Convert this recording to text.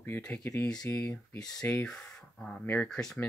You take it easy, be safe, Merry Christmas.